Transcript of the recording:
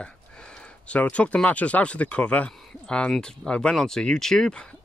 So I took the mattress out of the cover and I went onto YouTube.